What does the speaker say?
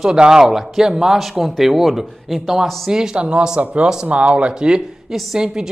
Gostou da aula? Quer mais conteúdo? Então assista a nossa próxima aula aqui e sempre